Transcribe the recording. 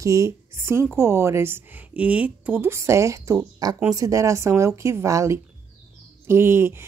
Aqui 5 horas e tudo certo, a consideração é o que vale. E